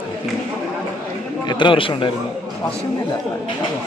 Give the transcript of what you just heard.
എത്ര വർഷം ഉണ്ടായിരുന്നു? വർഷമൊന്നുമില്ല.